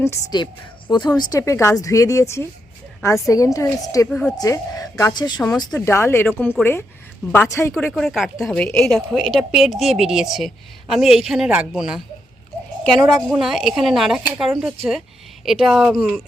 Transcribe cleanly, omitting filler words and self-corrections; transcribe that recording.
Step, প্রথম স্টেপে গাছ ধুয়ে দিয়েছি, আর সেকেন্ড স্টেপে হচ্ছে গাছের সমস্ত ডাল এরকম করে বাছাই করে করে কাটতে হবে। এই দেখো, এটা পেট দিয়ে বেরিয়েছে, আমি এইখানে রাখবো না। কেন রাখবো না? এখানে না রাখার কারণটা হচ্ছে এটা।